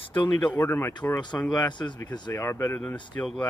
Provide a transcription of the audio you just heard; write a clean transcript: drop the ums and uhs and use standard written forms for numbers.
Still need to order my Toro sunglasses because they are better than the Steelglas.